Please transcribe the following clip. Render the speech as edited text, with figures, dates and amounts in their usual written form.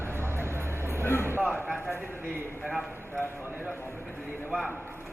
ก็การใช้ทฤษฎีนะครับจะสอนในเรื่องของทฤษฎีนะว่า